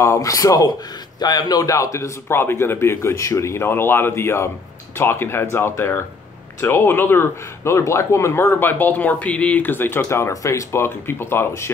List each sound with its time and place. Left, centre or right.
0.0 s speech: left